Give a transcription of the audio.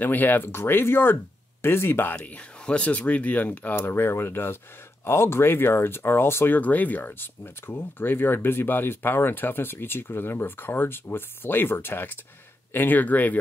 Then we have Graveyard Busybody. Let's just read the rare, what it does. All graveyards are also your graveyards. That's cool. Graveyard Busybody's power and toughness are each equal to the number of cards with flavor text in your graveyard.